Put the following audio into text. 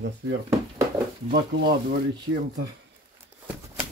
Сверху докладывали чем-то.